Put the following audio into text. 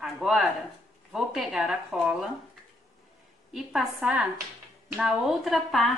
Agora, vou pegar a cola e passar na outra parte.